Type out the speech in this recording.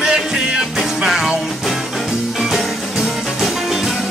Can't be found.